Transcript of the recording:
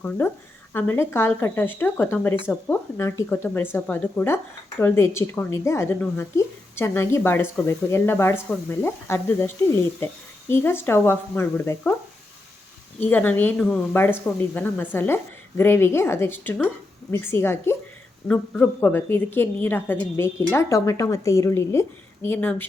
ಹಾಕ್ಕೊಂಡು ಆಮೇಲೆ ಕಾಲು ಕಟ್ಟಷ್ಟು ಕೊತ್ತಂಬರಿ ಸೊಪ್ಪು, ನಾಟಿ ಕೊತ್ತಂಬರಿ ಸೊಪ್ಪು ಅದು ಕೂಡ ತೊಳೆದು ಹೆಚ್ಚಿಟ್ಕೊಂಡಿದ್ದೆ, ಅದನ್ನು ಹಾಕಿ ಚೆನ್ನಾಗಿ ಬಾಡಿಸ್ಕೋಬೇಕು. ಎಲ್ಲ ಬಾಡಿಸ್ಕೊಂಡ್ಮೇಲೆ ಅರ್ಧದಷ್ಟು ಇಳಿಯುತ್ತೆ. ಈಗ ಸ್ಟವ್ ಆಫ್ ಮಾಡಿಬಿಡಬೇಕು. ಈಗ ನಾವೇನು ಬಾಡಿಸ್ಕೊಂಡಿದ್ವಲ್ಲ ಮಸಾಲೆ ಗ್ರೇವಿಗೆ, ಅದೆಷ್ಟನ್ನು ಮಿಕ್ಸಿಗೆ ಹಾಕಿ ರುಬ್ಕೋಬೇಕು. ಇದಕ್ಕೆ ನೀರು ಹಾಕೋದೇನು ಬೇಕಿಲ್ಲ. ಟೊಮೆಟೊ ಮತ್ತು ಈರುಳ್ಳಿಲಿ ನೀರಿನ ಅಂಶ.